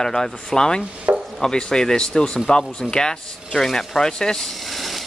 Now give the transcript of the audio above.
It overflowing. Obviously there's still some bubbles and gas during that process.